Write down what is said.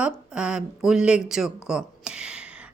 উল্লেখযোগ্য।